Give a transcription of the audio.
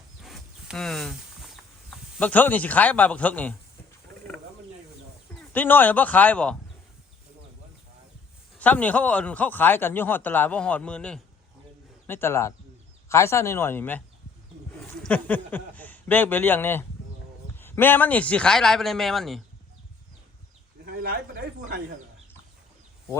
บักเถิกนี่สิขายบ่บักเถิกนี่ ตีน้อยบ่ขายบ่ ซ้ำนี่เขาขายกันอยู่ฮอดตลาดบ่ฮอดหมื่นนี่ ในตลาด ขายซะหน่อยๆนี่แหม แบ่งไปเลี้ยงนี่ แม่มันนี่สิขายหลายปานใดแม่มันนี่ ให้หลายปานใดผู้ให้หั่นล่ะ โอ้